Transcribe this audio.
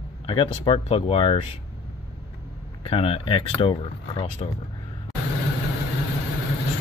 I got the spark plug wires kind of X'd over, crossed over.